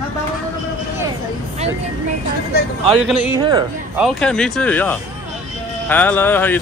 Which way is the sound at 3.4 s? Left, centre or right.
Centre.